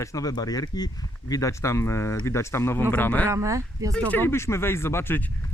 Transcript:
Nowe barierki, widać tam nową bramę. Bramę No i wjazdową. chcielibyśmy wejść, zobaczyć.